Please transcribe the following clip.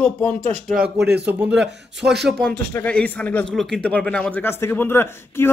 50 টাকা করে। সো বন্ধুরা, 650 টাকা এই সানগ্লাসগুলো কিনতে পারবেন আমাদের কাছ থেকে। বন্ধুরা, কিভাবে